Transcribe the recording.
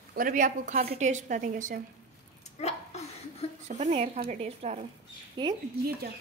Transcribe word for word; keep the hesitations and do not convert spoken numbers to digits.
और अभी आपको खा के टेस्ट बताते हैं कैसे। सबर नहीं यार, खा के टेस्ट बता रहा हूँ। ये ये क्या?